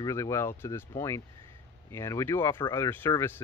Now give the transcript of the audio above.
Really well to this point, and we do offer other services.